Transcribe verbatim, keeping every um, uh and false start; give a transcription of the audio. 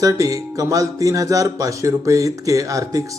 साठी कमाल तीन हजार पाचशे रुपये इतके आर्थिक.